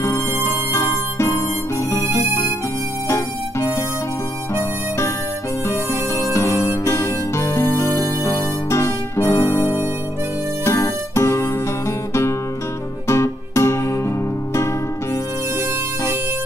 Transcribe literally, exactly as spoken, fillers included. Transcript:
(no speech)